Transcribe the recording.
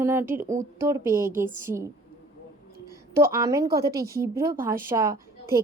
প্রার্থনাটির উত্তর পেয়ে গেছি। তো আমেন কথাটি হিব্রু ভাষা থেকে।